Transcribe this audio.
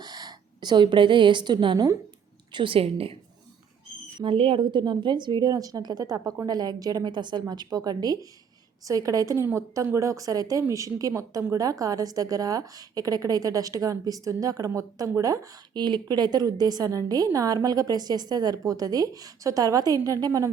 So ఇప్పుడైతే చేస్తున్నాను, చూసేయండి. మళ్ళీ అడుగుతున్నాను ఫ్రెండ్స్, వీడియో నచ్చినట్లయితే తప్పకుండా లైక్ చేయడం అయితే అస్సలు మర్చిపోకండి. సో ఇక్కడైతే నేను మొత్తం కూడా ఒకసారి అయితే మిషన్కి మొత్తం కూడా కార్నర్స్ దగ్గర ఎక్కడెక్కడైతే డస్ట్గా అనిపిస్తుందో అక్కడ మొత్తం కూడా ఈ లిక్విడ్ అయితే రుద్దేశానండి. నార్మల్గా ప్రెస్ చేస్తే సరిపోతుంది. సో తర్వాత ఏంటంటే మనం